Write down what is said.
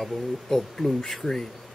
of blue screen.